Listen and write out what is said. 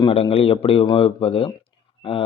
இடங்களில் எப்படி உபயோகிப்பது?